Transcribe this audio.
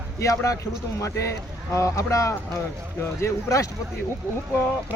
એ આપણા ખેડૂતો માટે આપણા જે ઉપરાષ્ટ્રપતિ ઉપ ઉપ.